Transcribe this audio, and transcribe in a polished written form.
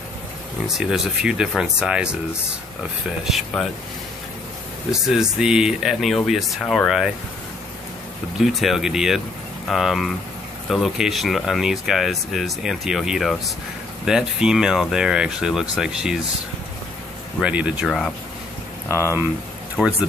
You can see there's a few different sizes of fish, but this is the Ataeniobius toweri, the blue-tail Goodeid. The location on these guys is Anteojitos. That female there actually looks like she's ready to drop. Towards the